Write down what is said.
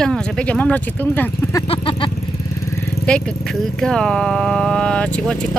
Rồi bây giờ mong lo chỉ tung tăng bé cực khử cái chỉ qua chỉ.